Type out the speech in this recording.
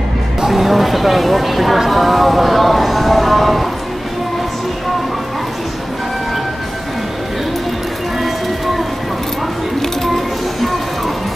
新大阪戻ってきました。